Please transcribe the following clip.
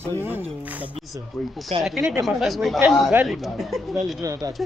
Kabisa. Lakini dema Facebook ugali tu. Ugali tu nataka.